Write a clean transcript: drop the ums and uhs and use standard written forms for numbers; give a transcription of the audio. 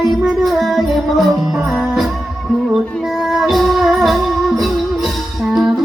เมื่อได้มองตา พูดนั้น สาม